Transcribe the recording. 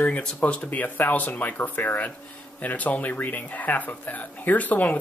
It's supposed to be 1,000 microfarad, and it's only reading half of that. Here's the one with